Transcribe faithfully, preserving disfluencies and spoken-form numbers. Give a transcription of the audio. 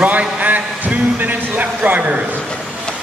Right at two minutes left, drivers.